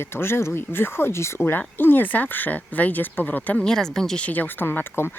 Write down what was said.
To, że rój wychodzi z ula i nie zawsze wejdzie z powrotem, nieraz będzie siedział z tą matką.